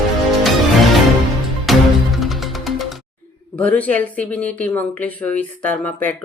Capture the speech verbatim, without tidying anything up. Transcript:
Bharuch એલસીબીની team Ankleshwar વિસ્તારમાં petrol.